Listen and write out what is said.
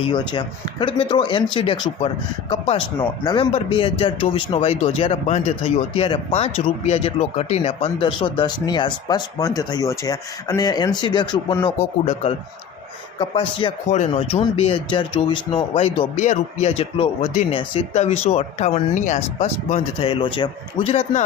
રહ્યો છે. ખેડૂત મિત્રો, એનસીડેક્સ ઉપર કપાસનો નવેમ્બર 2024નો વાયદો જ્યારે બંધ થયો ત્યારે 5 રૂપિયા જેટલો ઘટીને 1510ની આસપાસ બંધ થયો છે. અને એનસીડેક્સ ઉપરનો કોકુડકલ કપાસિયા ખોળનો જૂન 2024નો વાયદો 2 રૂપિયા જેટલો વધીને 2758ની આસપાસ બંધ થયેલો છે. ગુજરાતના.